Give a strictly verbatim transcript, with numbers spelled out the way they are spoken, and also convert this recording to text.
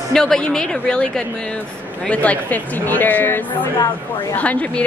No, but you made a really good move with like fifty meters, a hundred meters.